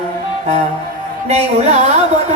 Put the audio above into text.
ในอุลาบ่ท